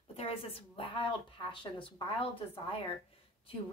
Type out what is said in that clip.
But there is this wild passion, this wild desire to